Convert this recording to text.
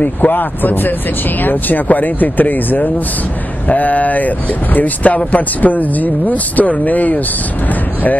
2004. Quantos anos você tinha? Eu tinha 43 anos. Eu estava participando de muitos torneios.